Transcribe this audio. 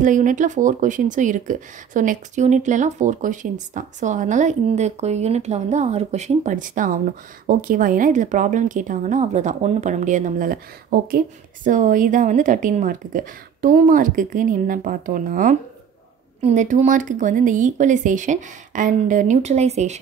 சில யூனிட்டில் 4 கொஷின்ஸும் இருக்குது. ஸோ நெக்ஸ்ட் யூனிட்லலாம் 4 கொஷின்ஸ் தான். ஸோ அதனால் இந்த யூனிட்டில் வந்து 6 கொஷின் படித்து தான் ஆகணும். ஓகேவா? ஏன்னா இதில் ப்ராப்ளம் கேட்டாங்கன்னா அவ்வளோதான், ஒன்றும் பண்ண முடியாது நம்மளால். ஓகே, ஸோ இதான் வந்து 13 மார்க்குக்கு. 2 மார்க்குக்குன்னு என்ன பார்த்தோன்னா, இந்த 2 மார்க்குக்கு வந்து இந்த equalisation and neutralisation.